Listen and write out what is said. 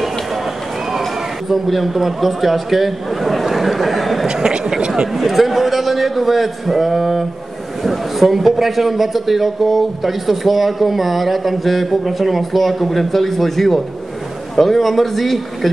Budem to mať dosť ťažké. Chcem povedať len jednu vec. Som Popradčanom 23 rokov, takisto Slovákom a rátam, že Popradčanom a Slovákom budem celý svoj život. Veľmi ma mrzí, keď